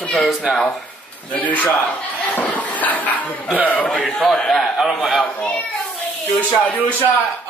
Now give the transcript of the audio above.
Composed now. Now do a shot. No, dude, fuck that. I don't want alcohol. Do a shot, do a shot.